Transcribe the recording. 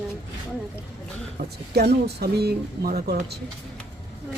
ওনাকে। আচ্ছা, কেন স্বামী মারা করাচ্ছে?